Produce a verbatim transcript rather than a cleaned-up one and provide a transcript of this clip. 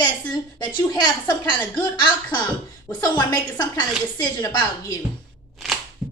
That you have some kind of good outcome with someone making some kind of decision about you.